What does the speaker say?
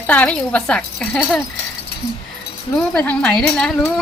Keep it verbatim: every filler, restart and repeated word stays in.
ตาไม่มีอุปสรรค รู้ไปทางไหนด้วยนะ รู้